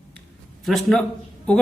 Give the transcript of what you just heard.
પ્રશ્ન.